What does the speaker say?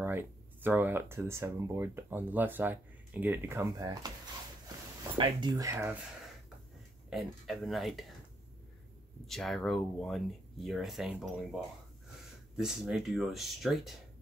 Right, throw out to the 7 board on the left side and get it to come back. I do have an Ebonite Gyro 1 urethane bowling ball. This is made to go straight.